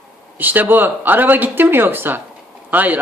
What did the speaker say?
İşte bu. Araba gitti mi yoksa? Hayır.